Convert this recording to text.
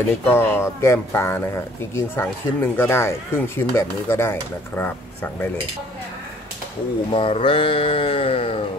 อันนี้ก็แก้มปลานะฮะจริงๆสั่งชิ้นหนึ่งก็ได้ครึ่งชิ้นแบบนี้ก็ได้นะครับสั่งได้เลย โอ้มาแล้ว